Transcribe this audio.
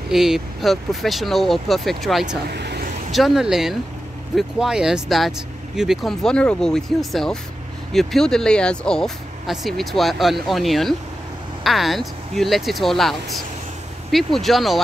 a professional or perfect writer. Journaling requires that you become vulnerable with yourself, you peel the layers off as if it were an onion, and you let it all out. People journal.